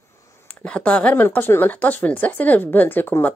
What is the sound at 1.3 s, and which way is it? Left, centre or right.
Speech, left.